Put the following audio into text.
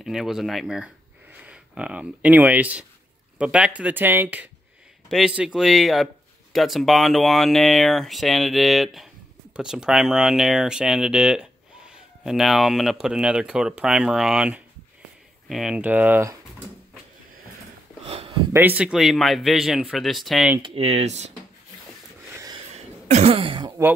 And it was a nightmare. Anyways, but back to the tank. Basically, I got some Bondo on there, sanded it, put some primer on there, sanded it, and now I'm gonna put another coat of primer on. And basically, my vision for this tank is what